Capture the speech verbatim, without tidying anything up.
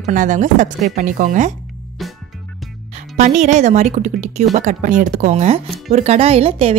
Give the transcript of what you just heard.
பண்ணாதவங்க சப்ஸ்கிரைப் பண்ணிக்கோங்க. பன்னீரை இதை மாதிரி குட்டி குட்டி க்யூபாக கட் பண்ணி எடுத்துக்கோங்க. ஒரு கடாயில் தேவை.